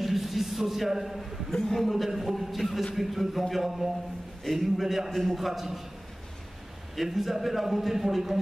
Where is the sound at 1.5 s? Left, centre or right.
Left.